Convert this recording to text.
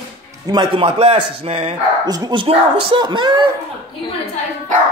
You might through my glasses, man. What's going on? What's up, man? He wanna tell you.